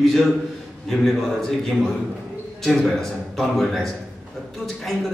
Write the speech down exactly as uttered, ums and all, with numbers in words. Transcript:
Individual गेमले गर्दा चाहिँ गेमहरू चेन्ज भइरहेछ, टर्न गरिरहेछ। त्यो चाहिँ काहीँ कतै।